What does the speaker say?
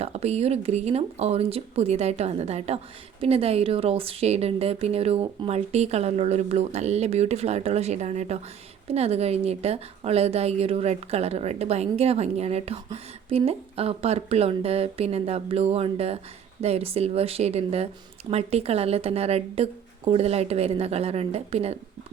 അപ്പോൾ ഈ ഒരു ഗ്രീനും ഓറഞ്ചും പുതിയതായിട്ട് വന്നതാട്ടോ. പിന്നെ ഇതാ ഒരു റോസ് ഷെയ്ഡ് ഉണ്ട്. പിന്നെ ഒരു മൾട്ടി കളറിലുള്ളൊരു ബ്ലൂ, നല്ല ബ്യൂട്ടിഫുൾ ആയിട്ടുള്ള ഷെയ്ഡാണ് കേട്ടോ. പിന്നെ അത് കഴിഞ്ഞിട്ട് ഉള്ളത് ഈ ഒരു red colour, red ഭയങ്കര ഭംഗിയാണ് കേട്ടോ. പിന്നെ പർപ്പിളുണ്ട്, പിന്നെന്താ ബ്ലൂ ഉണ്ട്, ഇതാ ഒരു സിൽവർ ഷെയ്ഡ് ഉണ്ട്. മൾട്ടി കളറിൽ തന്നെ റെഡ് കൂടുതലായിട്ട് വരുന്ന കളറുണ്ട്. പിന്നെ.